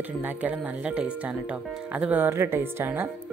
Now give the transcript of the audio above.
ഉണ്ടാക്കിയാലും നല്ല ടേസ്റ്റാണ് കേട്ടോ. അത് വേറൊരു ടേസ്റ്റാണ്.